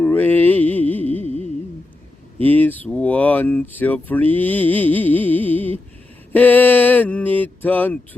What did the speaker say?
Rain is once a free and return.